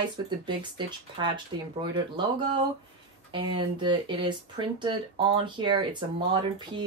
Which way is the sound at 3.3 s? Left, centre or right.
Centre.